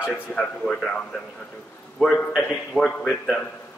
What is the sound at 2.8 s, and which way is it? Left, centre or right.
Speech, centre.